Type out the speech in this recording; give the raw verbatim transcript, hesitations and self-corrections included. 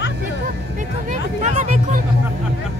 देखो देखो, मामा देखो।